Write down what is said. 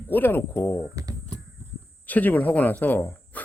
꽂아놓고 채집을 하고 나서.